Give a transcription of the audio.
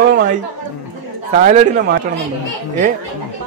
സാലഡിനെ മാറ്റണം എന്നുള്ളത്.